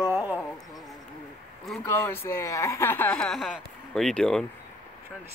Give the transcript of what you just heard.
Oh, who goes there? What are you doing? Trying to